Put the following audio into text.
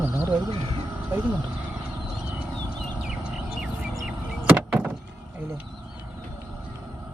അങ്ങോട്ട് വലിക്കുന്നുണ്ട്, വലിക്കുന്നുണ്ട്. അതിലേ.